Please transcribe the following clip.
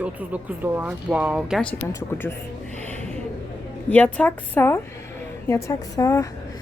39 dolar. Wow, gerçekten çok ucuz. Yataksa.